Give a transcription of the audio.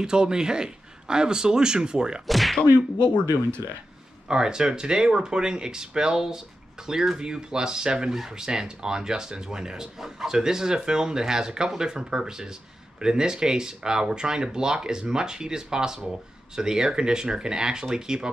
He told me, hey, I have a solution for you. Tell me what we're doing today. All right, so today we're putting XPEL's ClearVue Plus 70% on Justin's windows. So this is a film that has a couple different purposes, but in this case, we're trying to block as much heat as possible so the air conditioner can actually keep up.